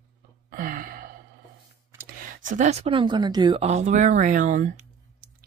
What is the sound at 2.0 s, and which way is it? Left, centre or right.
Speech, right.